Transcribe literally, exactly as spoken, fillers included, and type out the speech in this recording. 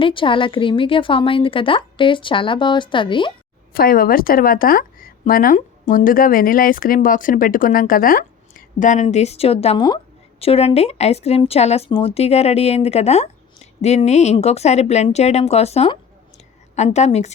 చాలా క్రీమీగా ఫామ్ అయింది కదా, టేస్ట్ చాలా బాగా వస్తుంది. ఫైవ్ అవర్స్ తర్వాత మనం ముందుగా vanilla ice cream బాక్స్ని పెట్టుకున్నాం కదా, దానిని తీసి చూద్దాము. చూడండి, ఐస్ క్రీమ్ చాలా స్మూతీగా రెడీ అయింది కదా. దీన్ని ఇంకొకసారి బ్లెండ్ చేయడం కోసం అంతా మిక్సీ.